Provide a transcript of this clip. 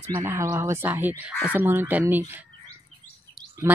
मला हवं हवंसं आहे, असं म्हणून त्यांनी.